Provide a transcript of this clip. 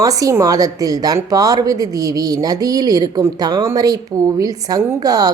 மாசி மாதத்தில்தான் பார்வதி தேவி நதியில் இருக்கும் தாமரை பூவில் சங்காக.